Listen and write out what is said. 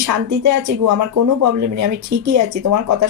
শান্তিতে আছি গো, আমার কোনো প্রবলেম নেই, আমি ঠিকই আছি। তোমার কথা।